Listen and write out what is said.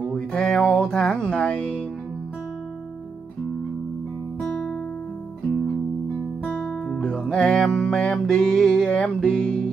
Vùi theo tháng ngày. Đường em đi em đi.